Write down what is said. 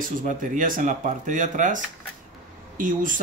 Sus baterías en la parte de atrás y usa